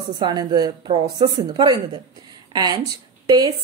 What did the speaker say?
ആണ് എന്ത്? പ്രോസസ് എന്ന് പറയുന്നത്. And taste.